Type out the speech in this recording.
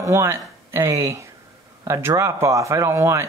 Want a drop off. I don't want